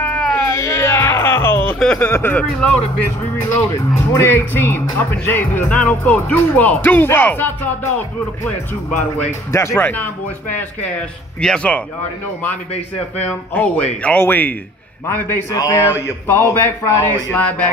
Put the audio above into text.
Yo. We reloaded, bitch. We reloaded. 2018, up in Jayville, 904, Duval. Duval. Shout out to our dogs through the player too, by the way. That's right. 9 Boys, Fast Cash. Yes, sir. You already know, Miami Bass FM, always. Always. Miami Bass FM, Fall Back Friday, Slide Back.